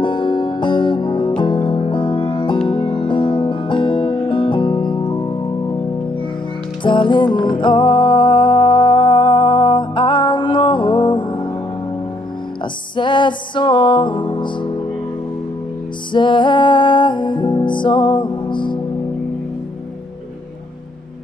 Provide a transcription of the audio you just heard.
Darling, all I know are sad songs, sad songs.